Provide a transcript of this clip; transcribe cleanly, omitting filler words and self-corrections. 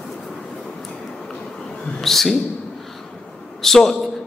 See? So,